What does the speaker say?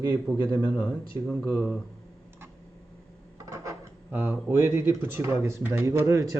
여기 보게 되면은 지금 OLED 붙이고 하겠습니다. 이거를.